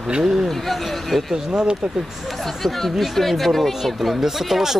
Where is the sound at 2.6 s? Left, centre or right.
Centre.